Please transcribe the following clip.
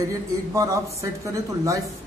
एक बार आप सेट करें तो लाइफ।